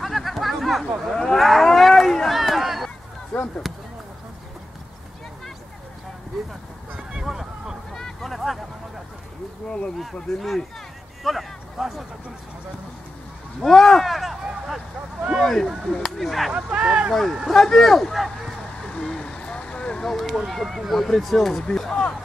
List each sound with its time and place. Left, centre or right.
0.0 s chatter: centre
1.1 s cattle: centre
3.3 s chop: centre
7.0 s a sound: centre
7.9 s a sound: centre
9.7 s speech: centre
10.3 s speech: centre
11.2 s a sound: centre
13.6 s speech: centre
16.5 s speech: centre
17.1 s speech: centre
18.9 s vehicle: centre
20.2 s speech: centre